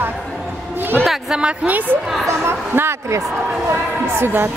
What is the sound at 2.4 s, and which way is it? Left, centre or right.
Speech, right.